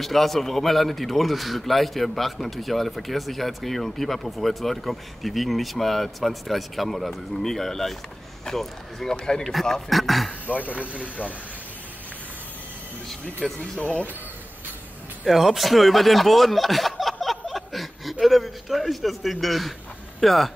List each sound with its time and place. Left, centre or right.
0.0 s a man's voice: centre
9.4 s a man's voice: centre
10.9 s speech: right
13.6 s speech: left
15.2 s a man's voice: centre